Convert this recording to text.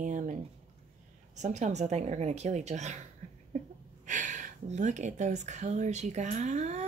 And sometimes I think they're going to kill each other. Look at those colors, you guys.